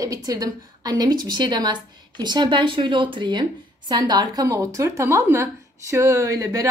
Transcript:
Bitirdim. Annem hiçbir şey demez. Şimdi ben şöyle oturayım. Sen de arkama otur, tamam mı? Şöyle beraber.